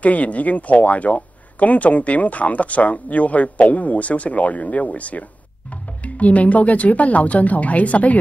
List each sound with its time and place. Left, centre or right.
0.0 s speech: left